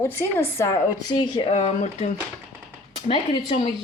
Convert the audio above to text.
У цій мультимейкері цьому.